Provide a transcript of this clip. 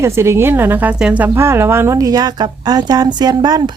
ก็สิได้ยินแล้วนะคะ เสียงสัมภาษณ์ระหว่างนนทิยากับอาจารย์เซียนบ้าน